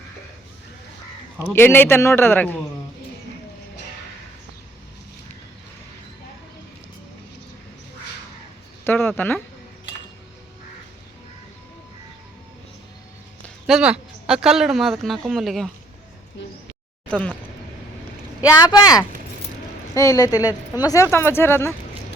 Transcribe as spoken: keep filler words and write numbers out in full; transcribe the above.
ಎಣ್ಣೆ ಐತೆ ನೋಡ್ರಿ ಅದ್ರಾಗ. ದೊಡ್ಡದತನ ನಜ್ಮ, ಆ ಕಲ್ಲಿಡಮ್ಮ ಅದಕ್ಕೆ ನಾಲ್ಕು ಮೂಲಿಗೆ ತಂದ. ಯಾಪ? ಏ, ಇಲ್ಲೈತಿ ಇಲ್ಲೈತಿ. ಮಸೇರು ತೊಂಬ ಜರ ಅದನ್ನ.